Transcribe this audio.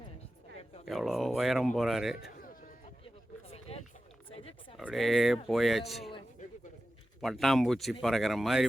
எவ்வளோ உயரம் போகிறாரு. அப்படியே போயாச்சு. பட்டாம்பூச்சி பறக்கிற மாதிரி.